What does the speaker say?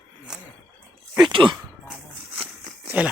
ใช่ล่ะ